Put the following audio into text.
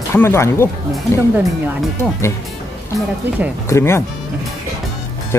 한 번도 아니고? 네, 한 정도는요 아니고. 네. 카메라 끄셔요. 그러면.